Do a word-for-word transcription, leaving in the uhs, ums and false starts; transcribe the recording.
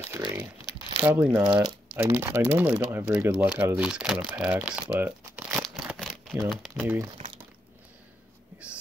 Three. Probably not. I, I normally don't have very good luck out of these kind of packs, but, you know, maybe.